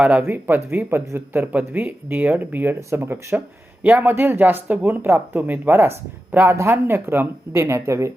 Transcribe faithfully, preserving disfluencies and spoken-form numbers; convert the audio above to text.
बारावी, पदवी, पदव्युत्तर पदवी, डी एड, बी एड समकक्ष यामधील जास्त गुण प्राप्त उमेदवारास प्राधान्यक्रम देण्यात यावे.